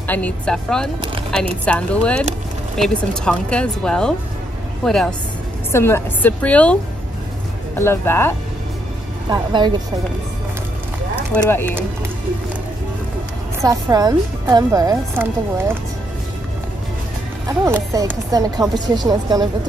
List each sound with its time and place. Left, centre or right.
0.0 s a woman's voice: centre
9.3 s a woman's voice: centre
11.3 s a woman's voice: centre
13.6 s a woman's voice: centre
17.5 s a woman's voice: centre